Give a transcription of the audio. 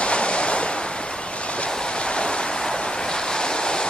(no speech)